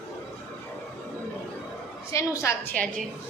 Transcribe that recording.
શેનું શાક છે આજે?